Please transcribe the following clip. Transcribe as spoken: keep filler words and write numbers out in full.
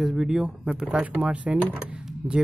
This video. मैं प्रकाश कुमार सैनी, जे।